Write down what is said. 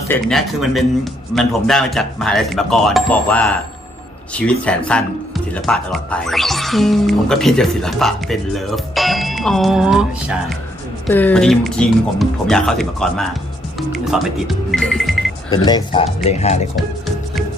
เสร็จเนี้ยคือมันผมได้มาจากมหาลัยศิลปากรบอกว่า ชีวิตแสนสั้นศิลปะตลอดไป ผมก็เปลี่ยนจากศิลปะเป็น love อ๋อ ใช่ เออ เพราะจริงๆผมอยากเข้าศิลปากรมากแต่สอบไม่ติด เป็นเลข3เลข5เลข6